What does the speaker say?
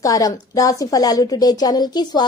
నమస్కారం. రాశి ఫలాలు టుడే ఛానల్ కి స్వాగతం.